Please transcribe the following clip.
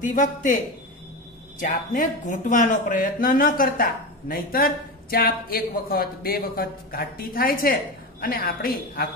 વખતે ચાપને ઘૂંટવાનો પ્રયત્ન ન કરતા, નહીતર ચાપ એક વખત બે વખત ઘાટી થાય છે અને આપણી.